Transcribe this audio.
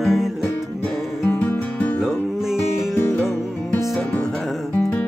Silent man, lonely, lonesome heart.